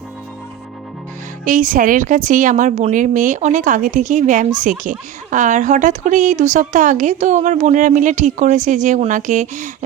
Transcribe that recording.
এই স্যারের কাছেই আমার বোনের মেয়ে অনেক আগে থেকেই ব্যায়াম শেখে। আর হঠাৎ করে এই 2 সপ্তাহ আগে তো আমার বোনেরা মিলে ঠিক করেছে যে ওনাকে